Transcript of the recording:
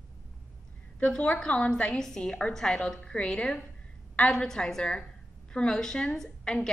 The four columns that you see are titled Creative, Advertiser, Promotions, and